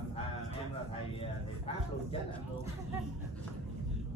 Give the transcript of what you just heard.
À, em là thầy Pháp luôn, chết em luôn.